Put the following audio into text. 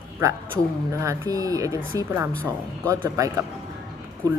ประชุมนะคะที่เอเจนซี่พระราม2ก็จะไปกับ คุณ